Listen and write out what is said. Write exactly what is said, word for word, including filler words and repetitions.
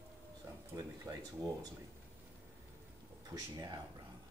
So I'm pulling the clay towards me, or pushing it out rather.